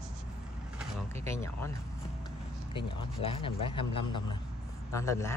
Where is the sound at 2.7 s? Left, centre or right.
Centre.